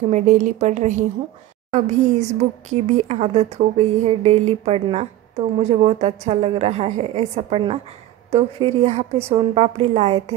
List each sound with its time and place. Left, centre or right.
0.1 s speech: right